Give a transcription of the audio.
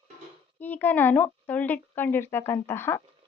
ಈಗ ನಾನು ತೊಳೆದಿಟ್ಕೊಂಡಿರ್ತಕ್ಕಂತಹ.